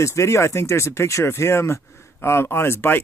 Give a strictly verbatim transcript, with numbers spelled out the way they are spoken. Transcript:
This video, I think there's a picture of him um, on his bike.